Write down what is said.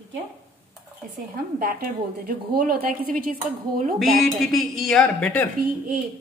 ठीक है, इसे हम बैटर बोलते हैं। जो घोल होता है किसी भी चीज का घोल हो, BTTER, batter.